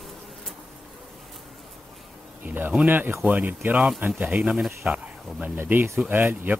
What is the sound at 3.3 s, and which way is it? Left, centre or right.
Speech, right.